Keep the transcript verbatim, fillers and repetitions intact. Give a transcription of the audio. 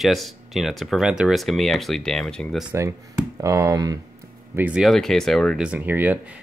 Just, you know, to prevent the risk of me actually damaging this thing. Um, because the other case I ordered isn't here yet.